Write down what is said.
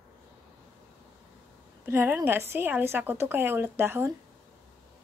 Beneran gak sih alis aku tuh kayak ulet daun?